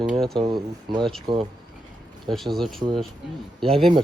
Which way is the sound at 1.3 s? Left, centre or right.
Centre.